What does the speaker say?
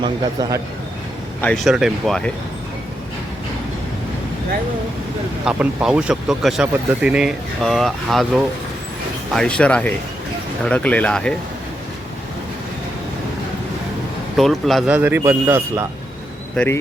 क्रमांकाचा हा Eicher tempo आहे. आपण पाहू शकतो कशा पद्धतीने हा जो आयशर आहे धडकलेला आहे. टोल प्लाझा जरी बंद असला तरी.